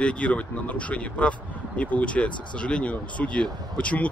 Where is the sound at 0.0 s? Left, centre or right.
Left.